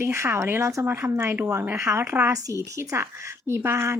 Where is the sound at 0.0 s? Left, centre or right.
Right.